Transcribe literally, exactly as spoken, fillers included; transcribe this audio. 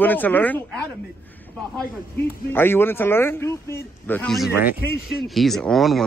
Willing to learn? So adamant about how you're gonna teach me. Are you willing to learn? Stupid. Look, he's right. He's on one.